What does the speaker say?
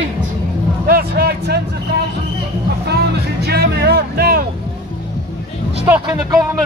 That's why tens of thousands of farmers in Germany are out now, stopping the government.